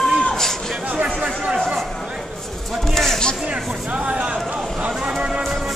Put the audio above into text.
Еще, еще, еще, еще. Плотнее, плотнее, Костя. Давай, давай, давай, давай.